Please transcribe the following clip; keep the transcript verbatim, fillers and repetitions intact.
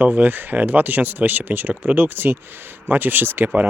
dwa tysiące dwudziesty piąty rok produkcji. Macie wszystkie parametry.